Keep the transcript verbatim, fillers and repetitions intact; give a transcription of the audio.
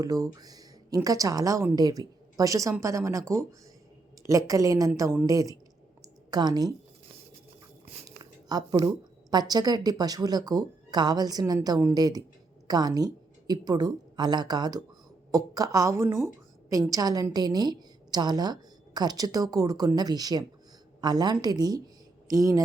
ఇంకా చాలా ఉండేవి. పశు సంపద మనకు లెక్కలేనంత ఉండేది. కానీ అప్పుడు పచ్చగడ్డి పశువులకు కావలసినంత ఉండేది. కానీ ఇప్పుడు అలా కాదు. ఒక్క ఆవును పెంచాలంటేనే చాలా ఖర్చుతో కూడుకున్న విషయం. అలాంటిది ఈయన.